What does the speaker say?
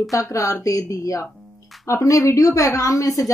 झूठा करार दे दिया। अपने वीडियो पैगाम में।